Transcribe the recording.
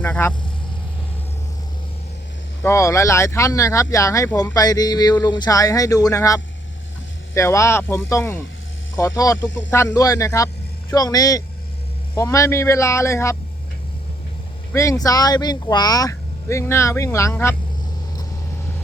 นะครับ ก็หลาย ๆ ท่านนะครับ อยากให้ผมไปรีวิวลุงชัยให้ดูนะครับ แต่ว่าผมต้องขอโทษทุก ๆ ท่านด้วยนะครับ ช่วงนี้ผมไม่มีเวลาเลยครับ วิ่งซ้ายวิ่งขวา วิ่งหน้าวิ่งหลังครับ